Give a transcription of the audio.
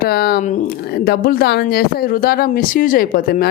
డబ్బులు దానం చేస్తే అవి వృధాగా మిస్యూజ్ అయిపోతాయి.